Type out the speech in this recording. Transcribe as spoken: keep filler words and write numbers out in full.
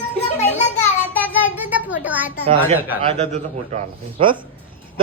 पहिला गाडा त्याचा फोटो आता. हा, घ्या. आय दादाचा फोटो आला बस.